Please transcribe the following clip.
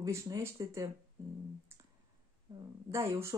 Obișnuiește-te. Da, e ușor.